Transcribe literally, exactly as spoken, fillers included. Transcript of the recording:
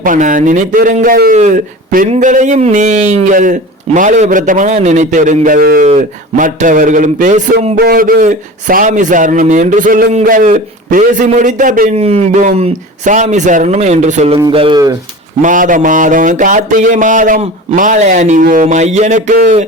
பண நினைத்திருங்கள். பெண்களையும் நீங்கள் மாலையபிரத்தமான நினைத்திருங்கள். மற்றவர்களும் பேசும்போது சாமி சரணம் என்று சொல்லுங்கள். பேசி முடித்த பின்பும் சாமி சரணம் என்று சொல்லுங்கள். மாதம் மாதம் கார்த்திகை மாதம் மாலை அணிவோம் ஐயனுக்கு.